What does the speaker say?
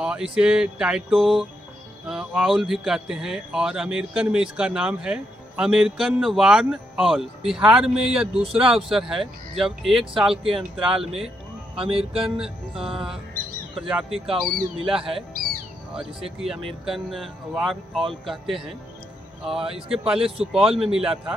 इसे टाइटो आउल भी कहते हैं और अमेरिकन में इसका नाम है American warn owl. Bihar में यह दूसरा अवसर है जब एक साल के अंतराल में अमेरिकन प्रजाति का उल्लू मिला है और जिसे कि American warn owl कहते हैं। इसके पहले सुपौल में मिला था।